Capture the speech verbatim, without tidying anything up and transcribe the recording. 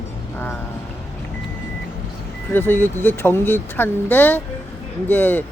아. 그래서 이게, 이게 전기차인데, 이제.